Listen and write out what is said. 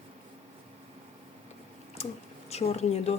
Чорні.